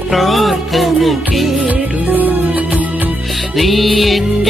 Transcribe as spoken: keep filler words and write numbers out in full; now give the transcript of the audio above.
പ്രാർത്ഥന കേട്ടു. നീ എന്റെ.